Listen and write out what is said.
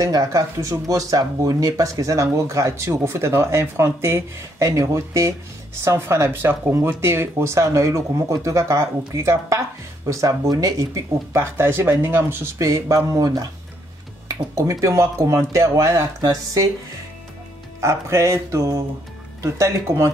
Nasengaka toujours bos'abonner parce que eza nango gratuit, okofuta nango 1 franc te, 1 euro te, 100 franc na biso ya Congo te. Osala na eloko moko to kaka okoki kaka pa os'abonner et puis opartage baninga mosusu mpe bamona. Okomi mpe mwa commentaire wana na se. Après totali commentaire.